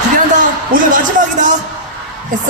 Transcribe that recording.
기대한다. 오늘 마지막이다. 했어.